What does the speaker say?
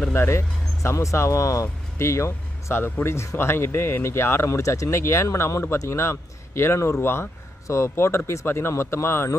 இருந்தார், சமோசாவும் டீயும். ஸோ அதை குடிச்சு வாங்கிட்டு இன்றைக்கி ஆர்டர் முடிச்சாச்சு. இன்றைக்கி ஏர்ன் பண்ண அமௌண்ட் பார்த்தீங்கன்னா 700 ரூபா. ஸோ போட்ட பீஸ் பார்த்தீங்கன்னா மொத்தமாக.